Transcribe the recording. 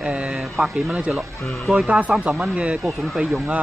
百幾蚊一隻咯，再加30蚊嘅各種費用啊。